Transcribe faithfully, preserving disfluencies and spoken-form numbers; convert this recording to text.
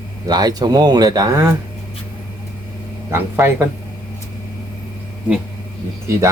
หลายชั่วโมงเลยนะ ดังไฟก่อน นี่วิธีดัง